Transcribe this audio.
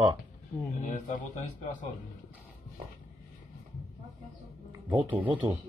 Ó. Ele tá voltando a respirar sozinho. Voltou, voltou.